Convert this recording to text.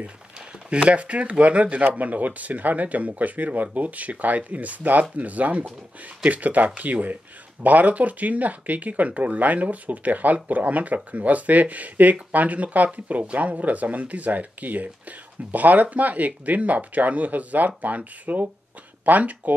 Lieutenant governor जनाब मनोज सिन्हा ने जम्मू कश्मीर मरबूत शिकायत इंसदाद निज़ाम को इफ्तिताह कियो है। भारत और चीन ने हकीकी कंट्रोल लाइन पर सूरत हाल पुरअमन रखने वास्ते एक 5 नुकाती प्रोग्राम और रजामंदी जाहिर की है। भारत में एक दिन में 95,505।